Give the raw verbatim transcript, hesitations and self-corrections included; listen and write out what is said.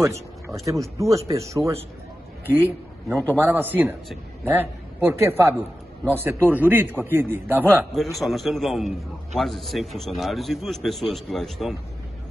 Nós temos duas pessoas que não tomaram a vacina. Sim. Né? Por que, Fábio? Nosso setor jurídico aqui de, da Havan. Veja só, nós temos lá um, quase cem funcionários e duas pessoas que lá estão.